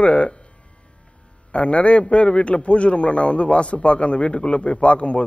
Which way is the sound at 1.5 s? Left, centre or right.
Left.